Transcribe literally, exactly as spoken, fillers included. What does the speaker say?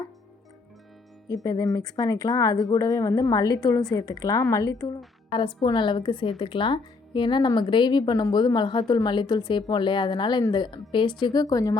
இப்போ இதை மிக்ஸ் பண்ணிக்கலாம். அது கூடவே வந்து மல்லித்தூளும் சேர்த்துக்கலாம். மல்லித்தூளும் அரை ஸ்பூன் அளவுக்கு சேர்த்துக்கலாம். ஏன்னா நம்ம கிரேவி பண்ணும்போது மிளகாத்தூள் மல்லித்தூள் சேர்ப்போம் இல்லையா, அதனால் இந்த பேஸ்ட்டுக்கு கொஞ்சமாக.